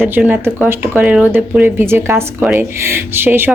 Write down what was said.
জন্য এত কষ্ট করে রোদে পুড়ে ভিজে কাজ করে, সেই সব।